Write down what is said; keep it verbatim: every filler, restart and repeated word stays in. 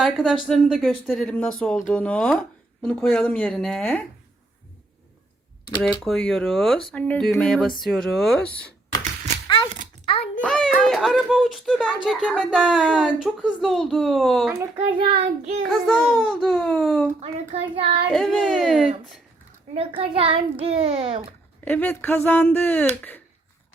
Arkadaşlarını da gösterelim nasıl olduğunu. Bunu koyalım yerine. Buraya koyuyoruz. Anne, Düğmeye düğme. basıyoruz. Ay, anne. Ay, araba uçtu ben çekemeden. Çok hızlı oldu. Anne kazandım. Kaza oldu. Anne kazandım. Evet. Anne kazandım. Evet, kazandık.